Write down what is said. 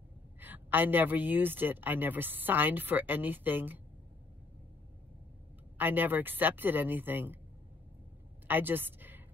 I never used it. I never signed for anything. I never accepted anything. I just